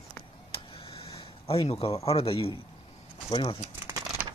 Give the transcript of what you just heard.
愛の川、原田悠里。わかりません。